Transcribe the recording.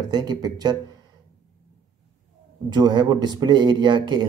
करते हैं कि पिक्चर जो है वो डिस्प्ले एरिया के।